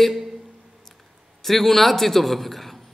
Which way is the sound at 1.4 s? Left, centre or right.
Centre.